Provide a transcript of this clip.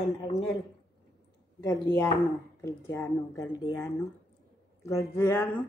Arnel Galdiano, Galdiano, Galdiano, Galdiano.